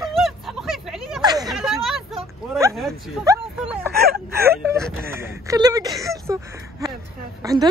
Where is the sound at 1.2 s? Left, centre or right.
Centre.